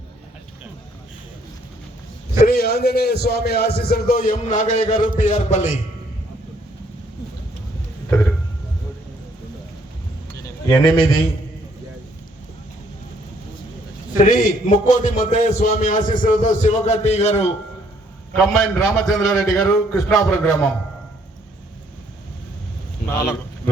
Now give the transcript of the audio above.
శ్రీ ఆంజనేయ స్వామి ఆశీస్సులతో ఎం నాగయ్య గారు, పిఆర్ పల్లి. 8. శ్రీ ముక్కోటి ముద్దయ్య స్వామి ఆశీస్సులతో శివకట్టి గారు, కంబైన్ రామచంద్రారెడ్డి గారు, కృష్ణాపురం గ్రామం. 4.